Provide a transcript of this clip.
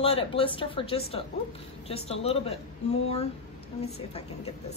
Let it blister for just a little bit more. Let me see if I can get this.